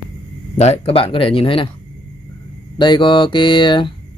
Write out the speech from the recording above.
Đấy, các bạn có thể nhìn thấy này. Đây có cái.